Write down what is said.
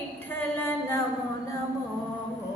Vitthala Namo Namo.